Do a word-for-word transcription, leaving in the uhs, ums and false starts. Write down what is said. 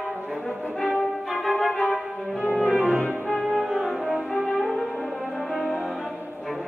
(no speech)